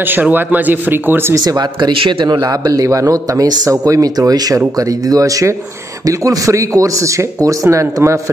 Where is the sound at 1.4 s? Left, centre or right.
Right.